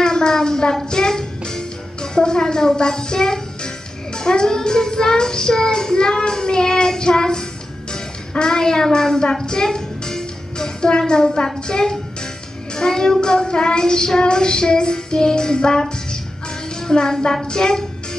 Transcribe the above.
Mam babcię, kochaną babcię, a będzie zawsze dla mnie czas. A ja mam babcię, kochaną babcię, najukochańszą wszystkich babć. Mam babcię.